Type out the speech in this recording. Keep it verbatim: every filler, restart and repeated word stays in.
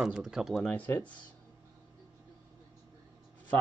With a couple of nice hits.